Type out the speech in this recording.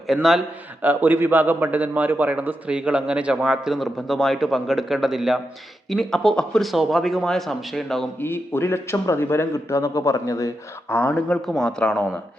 എന്നാൽ ഒരു വിഭാഗം പണ്ഡിതന്മാർ പറയുന്നത് സ്ത്രീകൾ അങ്ങനെ ജമാഅത്തിൽ നിർബന്ധമായിട്ട് പങ്കെടുക്കേണ്ടതില്ല. ഇനി അപ്പോൾ ഒരു സ്വാഭാവികമായ സംശയം ഉണ്ടാകും, ഈ 1 ലക്ഷം പ്രതിഫലം കിട്ടുക എന്നൊക്കെ പറഞ്ഞത് ആണുങ്ങൾക്ക് മാത്രമാണോ എന്ന്.